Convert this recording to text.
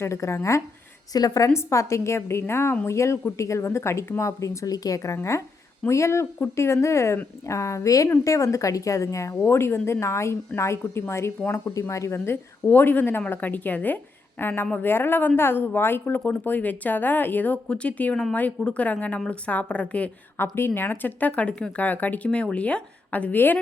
எடுக்கிறாங்க. சில ஃப்ரெண்ட்ஸ் பார்த்தீங்க அப்படின்னா முயல் குட்டிகள் வந்து கடிக்குமா அப்படின்னு சொல்லி கேட்குறாங்க. முயல் குட்டி வந்து வேணுன்ட்டே வந்து கடிக்காதுங்க. ஓடி வந்து நாய்க்குட்டி மாதிரி பூனைக்குட்டி மாதிரி வந்து ஓடி வந்து நம்மளை கடிக்காது. நம்ம விரலை வந்து அது வாய்க்குள்ளே கொண்டு போய் வச்சாதான் ஏதோ குச்சி தீவனம் மாதிரி கொடுக்குறாங்க நம்மளுக்கு சாப்பிட்றக்கு அப்படின்னு நினச்சிட்டு தான் கடிக்குமே ஒழிய அது வேணும்.